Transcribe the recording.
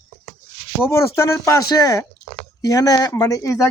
কবরস্থানের পাশে এখানে মানে এই জায়গা।